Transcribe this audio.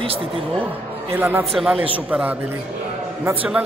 Disti TV e la Nazionale Insuperabili. Nazionale.